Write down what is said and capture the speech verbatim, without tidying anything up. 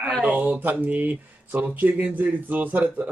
あの、単にその軽減税率をされた。